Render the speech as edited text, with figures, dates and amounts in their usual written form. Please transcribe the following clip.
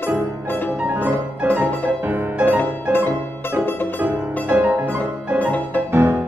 (no speech)